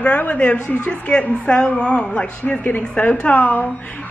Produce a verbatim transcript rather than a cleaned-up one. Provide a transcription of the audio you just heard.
Grow with them. She's just getting so long. Like, she is getting so tall.